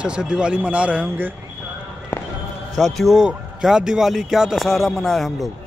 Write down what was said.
अच्छे से दिवाली मना रहे होंगे। साथियों, क्या दिवाली क्या दशहरा मनाए हम लोग।